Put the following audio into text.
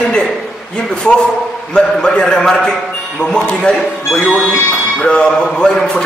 Nde yimɓe fof mbaɗi hen remarqué mbo moƴƴi ngari, mbo yooɗi, mbo wayno mo foti.